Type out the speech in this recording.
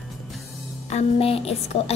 अब मैं इसको।